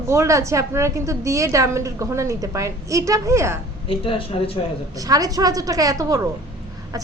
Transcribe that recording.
Gold আছে, আপনারা কিন্তু দিয়ে ডায়মন্ডের গহনা নিতে পারেন। এটা ভাইয়া? এটা 6,500 টাকা। 6,500 টাকা, এত বড়। আচ্ছা।